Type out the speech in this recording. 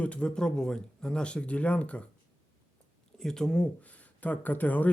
Випробувань на наших ділянках, і тому так категорично.